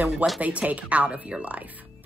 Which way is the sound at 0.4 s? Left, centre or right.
Right.